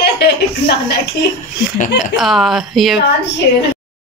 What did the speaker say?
एक नाना की। ये।